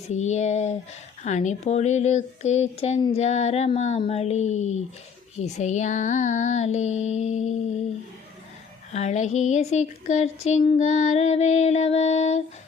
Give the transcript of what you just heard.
வீசிய அணிபொழிலுக்கு சஞ்சார மாமழி இசையாலே. அழகிய சிக்கற் சிங்கார வேலவ.